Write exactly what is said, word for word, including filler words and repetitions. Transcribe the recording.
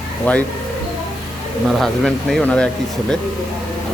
Wife, ওনার husband নেই, ওনার একই ছেলে।